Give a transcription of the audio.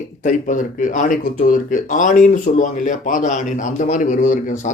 தைப்பதற்கு, ஆணி குத்துவதற்கு, ஆணின்னு சொல்லுவாங்க இல்லையா, பாத ஆணின்னு, அந்த மாதிரி வருவதற்கு.